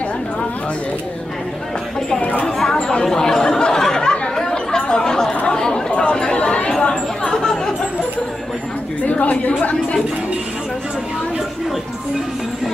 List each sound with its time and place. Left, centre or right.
2.9 s chatter: centre
5.3 s chatter: left
9.0 s a woman's voice: left